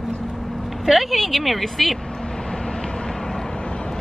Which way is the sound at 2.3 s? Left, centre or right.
Centre.